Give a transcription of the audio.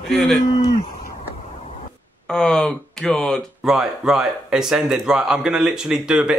Isn't it? Oh, God. Right, it's ended. Right, I'm going to literally do a bit